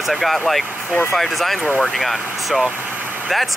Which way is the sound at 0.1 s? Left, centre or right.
Centre.